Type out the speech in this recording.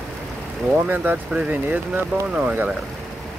O homem andar desprevenido não é bom não, hein, galera.